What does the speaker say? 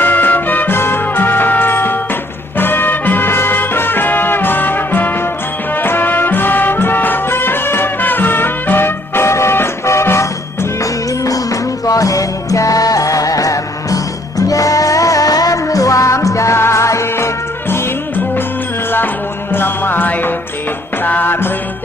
ยิ้มก็เห็นแก้ม แย้มหวานใจ ยิ้มคุณละมุนละไมติดตาตรึง